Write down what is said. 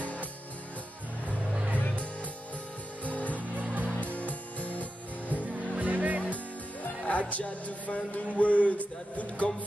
I tried to find the words that would comfort.